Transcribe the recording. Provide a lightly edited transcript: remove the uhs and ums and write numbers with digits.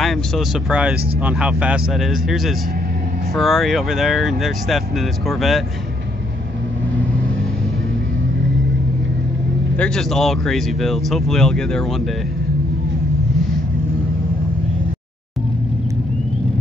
I am so surprised on how fast that is. Here's his Ferrari over there, and there's Stefan in his Corvette. They're just all crazy builds. Hopefully I'll get there one day.